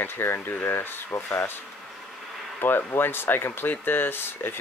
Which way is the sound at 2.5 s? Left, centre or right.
Left.